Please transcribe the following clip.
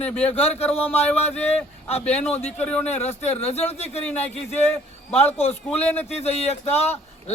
બેઘર કરવામાં આવ્યા છે. આ બહેનો દીકરીઓને રસ્તે રઝળતી કરી નાખી છે. બાળકો સ્કૂલે નથી જઈ શકતા.